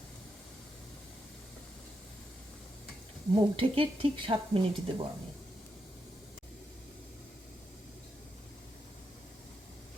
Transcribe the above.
মুখ ঢেকে ঠিক 7 মিনিট দেবো আমি।